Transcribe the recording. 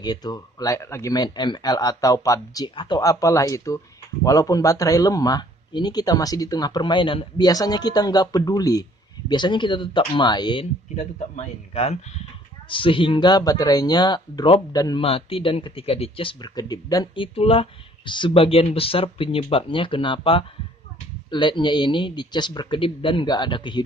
Gitu, lagi main ML atau PUBG atau apalah itu, walaupun baterai lemah, ini kita masih di tengah permainan, biasanya kita nggak peduli, biasanya kita tetap main, kita tetap mainkan sehingga baterainya drop dan mati, dan ketika dicas berkedip. Dan itulah sebagian besar penyebabnya kenapa LED-nya ini dicas berkedip dan nggak ada kehidupan.